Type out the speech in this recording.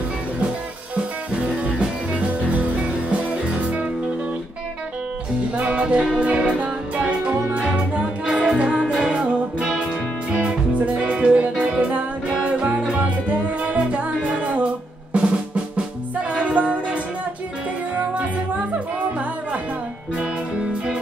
今まで俺は何回お前を泣かせたんだろう。それに比べて何回笑わせてやれたんだろう。さらには嬉し泣きっていう合わせ技もお前は。